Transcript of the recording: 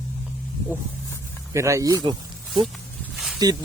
โอ้ เป็นไรอีก ติด